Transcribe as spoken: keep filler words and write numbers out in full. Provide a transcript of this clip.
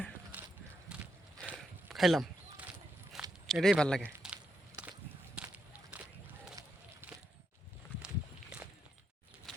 খাইলাম, এটাই ভাল লাগে।